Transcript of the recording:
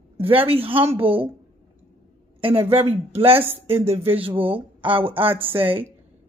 Very humble and a very blessed individual, I'd say.